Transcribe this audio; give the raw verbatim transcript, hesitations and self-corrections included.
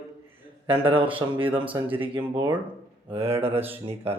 രണ്ടര വർഷം വീതം സഞ്ചരിക്കുമ്പോൾ ഏഴര ശനിക്കാലം.